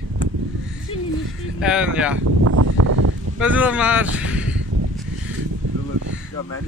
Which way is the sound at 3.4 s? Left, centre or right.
Centre.